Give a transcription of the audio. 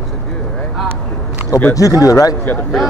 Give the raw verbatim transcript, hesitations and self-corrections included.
Oh, but you can do it, right?